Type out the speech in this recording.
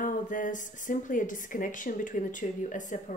There's simply a disconnection between the two of you, a separation.